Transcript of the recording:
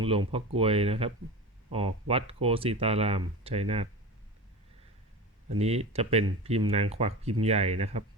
หลวงพ่อกวยนะครับ ออกวัดโฆสิตารามชัยนาท อันนี้จะเป็นพิมพ์นางขวักพิมพ์ใหญ่นะครับ